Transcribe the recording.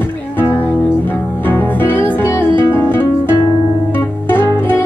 Feels good.